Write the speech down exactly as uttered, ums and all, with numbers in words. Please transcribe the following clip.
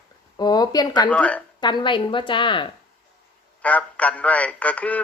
โอ้เปลี่ยนกันคือกันไว้แม่นบ่จ้า ครับกันไว้ก็คือ